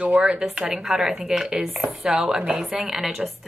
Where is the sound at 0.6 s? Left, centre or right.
Centre.